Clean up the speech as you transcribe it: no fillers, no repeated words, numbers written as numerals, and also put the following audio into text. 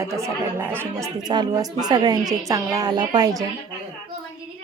कसा पडला, अशी मस्ती चालू असते सगळ्यांची, चांगला आला पाहिजे.